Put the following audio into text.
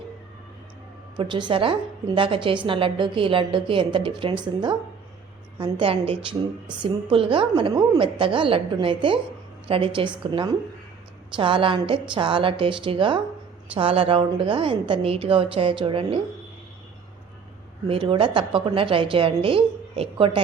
ఇప్పుడు చూసారా, ఇందాక చేసిన లడ్డూకి ఈ లడ్డూకి ఎంత డిఫరెన్స్ ఉందో. అంతే అండి, సింపుల్గా మనము మెత్తగా లడ్డూనైతే రెడీ చేసుకున్నాము. చాలా అంటే చాలా టేస్టీగా, చాలా రౌండ్గా ఎంత నీట్గా వచ్చాయో చూడండి. మీరు కూడా తప్పకుండా ట్రై చేయండి. ఎక్కువ టైం.